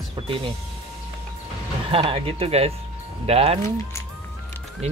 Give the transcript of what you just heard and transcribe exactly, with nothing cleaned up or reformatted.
Seperti ini. Nah, gitu guys. Dan